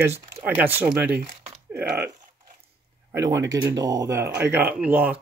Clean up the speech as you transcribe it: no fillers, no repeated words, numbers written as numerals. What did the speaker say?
I got so many. I don't want to get into all that. I got luck.